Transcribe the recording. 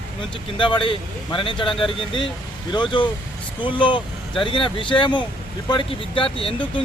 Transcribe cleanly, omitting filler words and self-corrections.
నుంచి కింద పడి మరణించడం జరిగింది. ఈరోజు స్కూల్లో జరిగిన విషయము ఇప్పటికీ విద్యార్థి ఎందుకు